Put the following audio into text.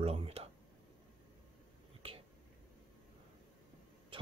올라옵니다. 이렇게.